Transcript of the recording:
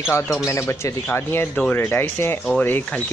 दिखाओ तो मैंने बच्चे दिखा दिए हैं, दो रेड आइस हैं और एक हल्की।